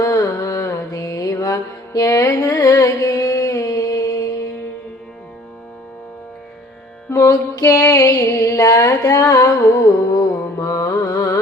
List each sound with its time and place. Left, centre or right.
0.0 s mantra: left
7.1 s music: left